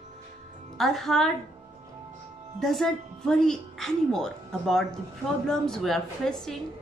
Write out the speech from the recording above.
Our heart doesn't worry anymore about the problems we are facing.